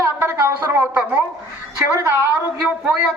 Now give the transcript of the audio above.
అందరికి అవసరం అవుతాము. చివరికి ఆరోగ్యం పోయే.